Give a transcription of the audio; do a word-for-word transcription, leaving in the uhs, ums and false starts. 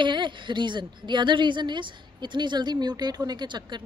है reason. The other reason is इतनी जल्दी म्यूटेट होने के चक्कर।